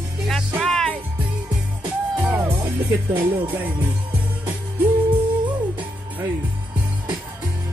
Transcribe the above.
That's right. Oh, look at the little baby. Woo! Hey.